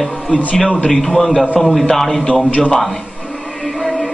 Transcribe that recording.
E cila u drejtua nga famullitari Dom Giovanni.